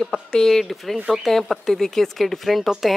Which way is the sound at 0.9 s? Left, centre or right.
Centre.